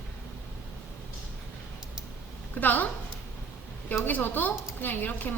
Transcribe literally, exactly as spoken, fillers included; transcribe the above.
그 다음 여기서도 그냥 이렇게만.